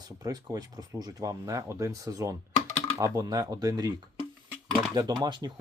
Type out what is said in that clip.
Оприскувач прослужить вам не один сезон або не один рік. Як для домашніх